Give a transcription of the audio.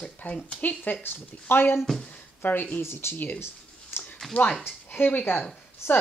Paint heat fixed with the iron, very easy to use. Right, here we go. So